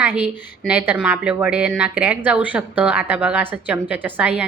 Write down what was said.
नाही, नाहीतर मग आपले वड्यांना क्रॅक जाऊ शकतं. आता बघा, असं चमच्याच्या साह्याने.